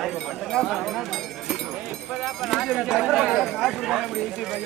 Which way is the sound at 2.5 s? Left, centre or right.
Centre.